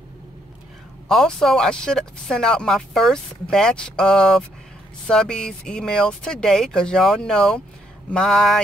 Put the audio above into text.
Also, I should send out my first batch of Subbies emails today, because y'all know my